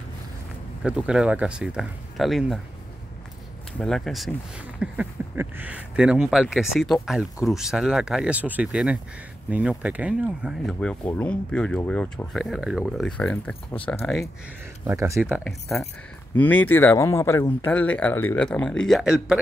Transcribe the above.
¿Qué tú crees de la casita? Está linda. ¿Verdad que sí? Tienes un parquecito al cruzar la calle, eso si tienes niños pequeños. Ay, yo veo columpios, yo veo chorreras, yo veo diferentes cosas ahí. La casita está nítida. Vamos a preguntarle a la libreta amarilla el precio.